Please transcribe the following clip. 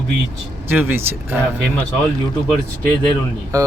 Beach. Juhu beach. Yeah, famous. All YouTubers stay there only.